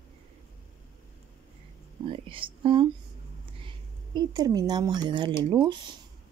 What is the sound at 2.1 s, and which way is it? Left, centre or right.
Speech, right.